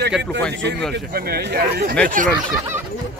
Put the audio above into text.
કેટલું ફાઇન સુંદર છે, નેચરલ છે.